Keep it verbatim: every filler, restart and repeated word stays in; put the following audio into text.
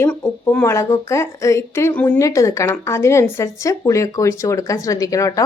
ഉപ്പും മുളകൊക്കെ ഇത്തിരി മുന്നിട്ട് നിൽക്കണം, അതിനനുസരിച്ച് പുളിയൊക്കെ ഒഴിച്ച് കൊടുക്കാൻ ശ്രദ്ധിക്കണം കേട്ടോ.